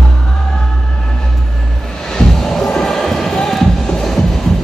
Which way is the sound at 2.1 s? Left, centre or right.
Centre.